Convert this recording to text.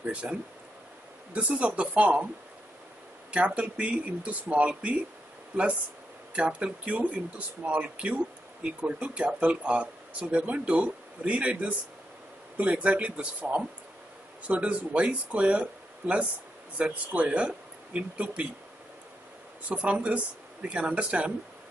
Equation. This is of the form capital P into small p plus capital Q into small q equal to capital R. So we are going to rewrite this to exactly this form. So it is y square plus z square into p. So from this we can understand